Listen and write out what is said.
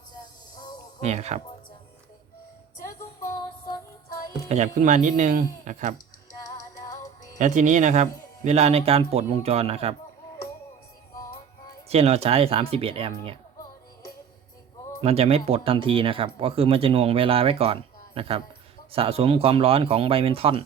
เนี่ยครับ ขยับขึ้นมานิดนึงนะครับ แล้วทีนี้นะครับ เวลาในการปลดวงจรนะครับ เช่นเราใช้ 31 แอมป์อย่างเงี้ย มันจะไม่ปลดทันทีนะครับ ก็คือมันจะหน่วงเวลาไว้ก่อนนะครับ สะสมความร้อนของใบเมนทอล